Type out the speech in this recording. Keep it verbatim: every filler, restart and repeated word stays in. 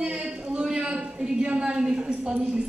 Лауреат региональных исполнительских.